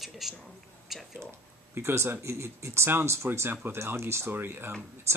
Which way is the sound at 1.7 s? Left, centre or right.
Right.